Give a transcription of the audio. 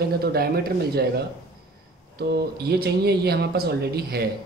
तो डायमीटर मिल जाएगा। तो ये चाहिए, ये हमारे पास ऑलरेडी है।